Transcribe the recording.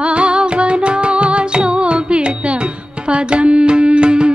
భావనా శోభిత పదం.